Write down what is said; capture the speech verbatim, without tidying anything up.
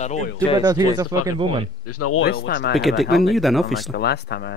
Got oil. Too bad that he is a fucking woman. There's no oil. This time I have a Bigger dick than you then, obviously. The last time I.